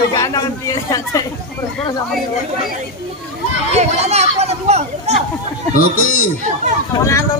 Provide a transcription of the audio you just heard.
Okay.